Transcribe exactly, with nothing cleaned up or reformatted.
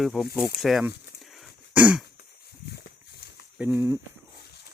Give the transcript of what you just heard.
คือผมปลูกแซม เป็น